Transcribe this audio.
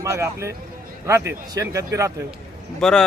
माग आपले राहते, शेणखत बी राहतं. बरं.